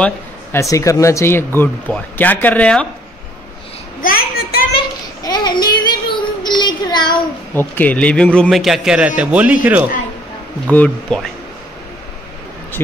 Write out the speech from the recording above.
ऐसे ही करना चाहिए। Good boy. क्या कर रहे हैं आप? गाइस पता है मैं लिविंग रूम लिख रहा हूँ। Okay, living room में क्या क्या रहता है वो लिख रहे हो? Good boy.